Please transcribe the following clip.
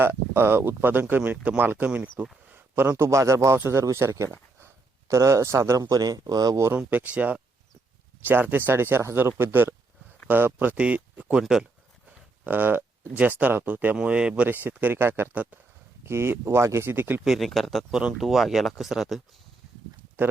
उत्पादन कमी निघतं, माल कमी निघतो. परंतु बाजारभावाचा जर विचार केला तर साधारणपणे वरूणपेक्षा 4,000 ते 4,500 रुपये दर प्रति क्विंटल जास्त राहतो. त्यामुळे बरेच शेतकरी काय करतात की वाघ्याची देखील पेरणी करतात, परंतु वाघ्याला कसं राहतं तर.